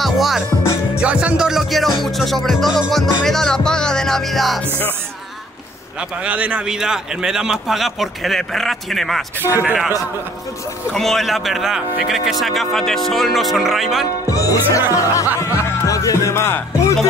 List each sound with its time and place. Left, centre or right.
0.0 s music: centre
0.9 s music: centre
2.9 s speech: centre
5.9 s a man's voice: centre
10.9 s speech: centre
14.0 s speech: left